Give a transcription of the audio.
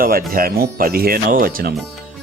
అధ్యాయము 15వ వచనము.